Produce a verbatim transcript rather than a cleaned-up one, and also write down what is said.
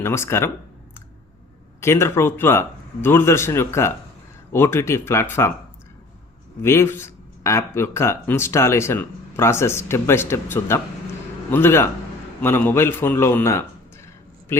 నమస్కారం. కేంద్ర ప్రభుత్వ దూరదర్శన్ యొక్క OTT platform waves app యొక్క installation process step by step చూద్దాం. ముందుగా మన మొబైల్ ఫోన్లో ఉన్న ప్లే.